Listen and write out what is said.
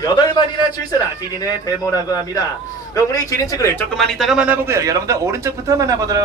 8마리나 출산한 기린의 대모라고 합니다. 그럼 우리 기린 친구를 조금만 이따가 만나보고요. 여러분들 오른쪽부터 만나보도록.